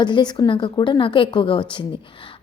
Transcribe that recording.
వదిలేసుకున్నాక కూడా నాకు ఎక్కువగా వచ్చింది.